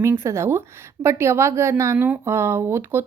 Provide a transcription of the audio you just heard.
Timings ಅದಾವು. But ಯಾವಾಗ ನಾನು ಓದ್ಕೋತ.